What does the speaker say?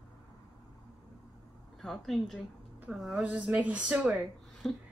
Whole thing, G. Oh, I was just making sure.